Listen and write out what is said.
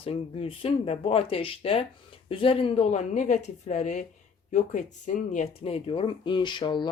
Gülsün ve bu ateşte üzerinde olan negatifleri yok etsin niyetine ediyorum inşallah.